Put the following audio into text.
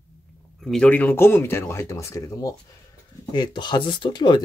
緑色のゴムみたいのが入ってますけれども、外すときは。